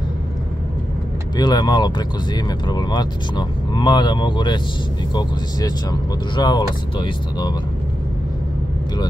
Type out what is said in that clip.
Bilo je malo preko zime problematično, mada mogu reći i koliko se sjećam, održavalo se to isto dobro. Bilo je